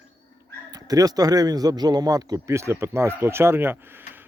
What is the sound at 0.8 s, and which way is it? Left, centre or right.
A man's voice, right.